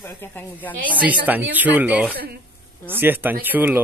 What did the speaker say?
Sí están chulos. Sí están chulos.